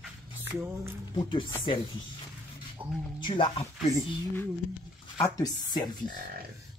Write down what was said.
Pour te servir. Tu l'as appelé à te servir.